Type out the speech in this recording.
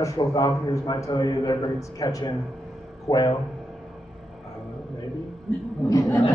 Professional falconers might tell you their birds catching quail. I don't know, maybe.